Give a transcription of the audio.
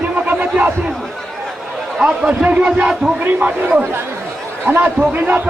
ગમે તે આપી. આ પ્રસંગ છે આ છોકરી માટેનો છે અને આ છોકરીના.